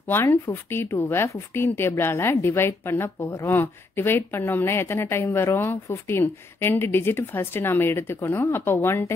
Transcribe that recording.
152வை 15 டேபிளால் divide பண்ண போகிறோம். Divide பண்ணோம்னா எத்தனை டைம் வரும்? 15. ரெண்டு டிஜிட் ஃபஸ்ட்டு நாம் எடுத்துக்கணும். அப்போ 1.